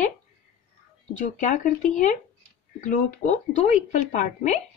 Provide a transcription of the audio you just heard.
जो क्या करती हैं, ग्लोब को दो इक्वल पार्ट में।